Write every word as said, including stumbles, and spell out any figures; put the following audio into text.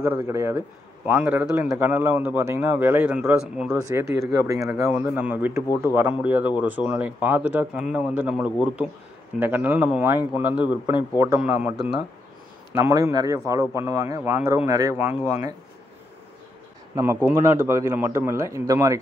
வாங்குறது கிடையாது. வாங்குற இடத்துல இந்த கண்ணெல்லாம் வந்து பார்த்திங்கன்னா விலை ரெண்டு ரூபா மூணு ரூபா சேர்த்து இருக்குது அப்படிங்கிறதுக்காக வந்து நம்ம விட்டு போட்டு வர முடியாத ஒரு சூழ்நிலை. பார்த்துட்டா கண்ணை வந்து நம்மளுக்கு உறுத்தும். இந்த கண்ணெல்லாம் நம்ம வாங்கி கொண்டாந்து விற்பனை போட்டோம்னா மட்டும்தான் நம்மளையும் நிறைய ஃபாலோ பண்ணுவாங்க, வாங்குறவங்க நிறைய வாங்குவாங்க. நம்ம கொங்கு நாட்டு பகுதியில் மட்டும் இல்லை, இந்த மாதிரி.